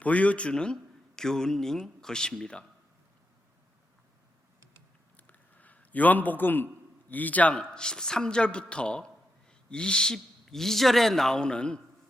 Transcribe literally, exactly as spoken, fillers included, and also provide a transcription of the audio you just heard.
보여주는 교훈인 것입니다. 요한복음 이 장 십삼 절부터 이십이 절에 나오는